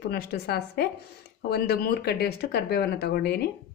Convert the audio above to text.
ಸ್ಪೂನಷ್ಟು ಸಾಸಿವೆ, ಒಂದು 3 ಕಡ್ಡಿಯಷ್ಟು ಕರಿಬೇವನ್ನು ತೊಗೊಂಡೀನಿ.